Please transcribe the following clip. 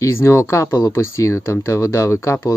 І з нього капало постійно, там та вода викапувала.